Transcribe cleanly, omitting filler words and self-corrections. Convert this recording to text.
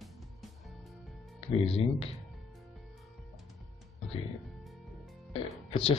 Increasing. Okay, it's a